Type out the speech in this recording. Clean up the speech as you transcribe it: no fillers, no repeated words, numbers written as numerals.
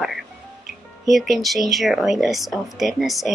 You can change your oil as often as